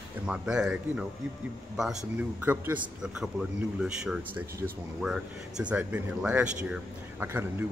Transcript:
In my bag, you know, you buy some new, just a couple of new little shirts that you just want to wear. Since I had been here last year, I kind of knew.